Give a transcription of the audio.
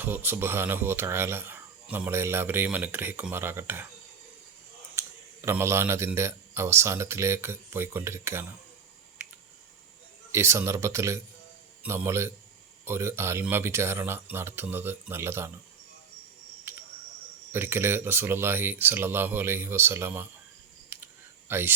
സുബ്ഹാനഹു വതആല നമ്മളെ എല്ലാവരെയും അനുഗ്രഹിക്കുമാറാകട്ടെ. റമളാൻ അതിന്റെ അവസാനത്തിലേക്ക് പോയിക്കൊണ്ടിരിക്കുകയാണ്. ഈ സന്ദർഭത്തിൽ നമ്മൾ ഒരു ആത്മവിചാരണ നടത്തുന്നത് നല്ലതാണ്. ഒരിക്കൽ റസൂലുള്ളാഹി സ്വല്ലല്ലാഹു അലൈഹി വസല്ലമ ഐഷ